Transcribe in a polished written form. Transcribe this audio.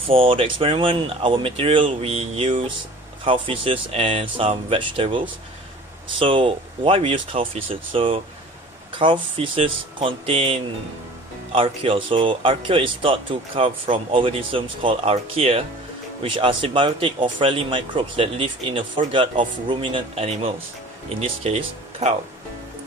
For the experiment, our material, we use cow feces and some vegetables. So why we use cow feces? So cow feces contain archaeol. So archaeol is thought to come from organisms called archaea, which are symbiotic or friendly microbes that live in the foregut of ruminant animals, in this case, cow.